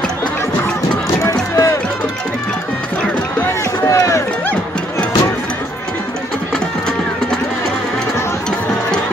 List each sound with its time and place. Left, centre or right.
1.2 s run: left
3.8 s run: left